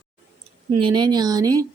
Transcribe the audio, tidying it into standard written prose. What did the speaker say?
ഇങ്ങനെ ഞാൻ.